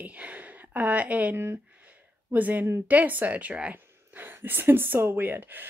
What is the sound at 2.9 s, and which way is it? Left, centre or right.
Speech, right.